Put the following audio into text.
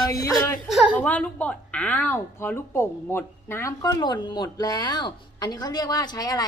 อย่างนี้เลย เพราะว่าลูกบอลอ้าว พอลูกโป่งหมด น้ำก็หล่นหมดแล้ว อันนี้เขาเรียกว่าใช้อะไร